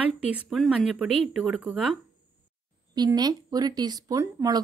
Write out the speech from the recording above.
1/4 teaspoon മഞ്ഞൾപ്പൊടി ഇട്ട് കൊടുക്കുക. പിന്നെ 1 ടീസ്പൂൺ മുളക്.